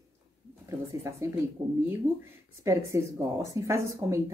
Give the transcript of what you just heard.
Pra você estar sempre aí comigo. Espero que vocês gostem. Faz os comentários.